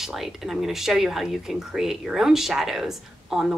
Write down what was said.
Light, and I'm going to show you how you can create your own shadows on the